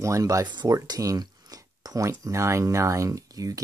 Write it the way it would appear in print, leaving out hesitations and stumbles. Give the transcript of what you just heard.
1 by 14.99, you